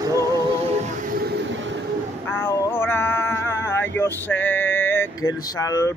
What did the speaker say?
Ahora yo sé que el Salvador.